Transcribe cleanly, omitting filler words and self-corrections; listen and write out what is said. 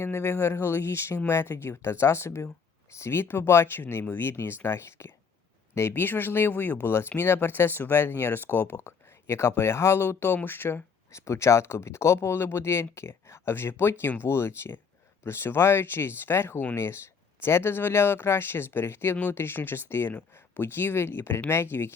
Нових археологічних методів та засобів світ побачив неймовірні знахідки. Найбільш важливою була зміна процесу ведення розкопок, яка полягала у тому, що спочатку підкопували будинки, а вже потім вулиці, просуваючись зверху вниз. Це дозволяло краще зберегти внутрішню частину будівель і предметів, які